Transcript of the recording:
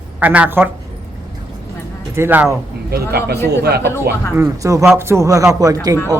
อนาคต เหมือน อยู่ที่เรา ก็คือกลับมาสู้เพื่อครอบครัว สู้เพื่อครอบครัวจริงๆโอ